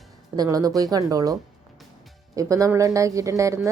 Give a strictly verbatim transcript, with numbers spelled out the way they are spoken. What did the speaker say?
നിങ്ങളൊന്ന് പോയി കണ്ടോളൂ. ഇപ്പം നമ്മൾ ഉണ്ടാക്കിയിട്ടുണ്ടായിരുന്ന.